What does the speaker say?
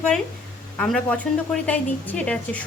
পারেন, আমরা পছন্দ করি তাই দিচ্ছি। এটা হচ্ছে।